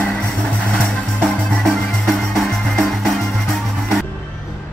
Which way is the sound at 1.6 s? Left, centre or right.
Centre.